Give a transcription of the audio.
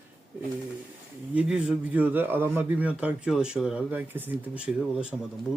700 videoda adamlar 1 milyon takipçiye ulaşıyorlar abi. Ben kesinlikle bu şeylere ulaşamadım. Bu